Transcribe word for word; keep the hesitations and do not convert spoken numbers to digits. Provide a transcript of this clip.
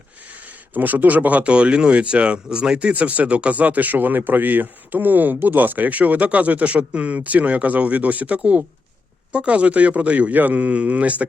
Тому що дуже багато лінуються знайти це все, доказати, що вони праві. Тому, будь ласка, якщо ви доказуєте, що м, ціну я казав у відосі таку, показуйте, я продаю. Я не з